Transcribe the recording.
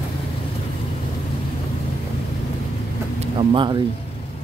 Amari.